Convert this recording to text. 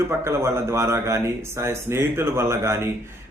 చుట్టుపక్కల వాళ్ళ ద్వారా కానీ, స్నేహితుల వల్ల కానీ.